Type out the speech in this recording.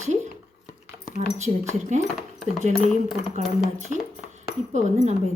அரைச்சி வச்சுருக்கேன். இப்போ ஜெல்லையும் போட்டு கலந்தாச்சு. இப்போ வந்து நம்ம.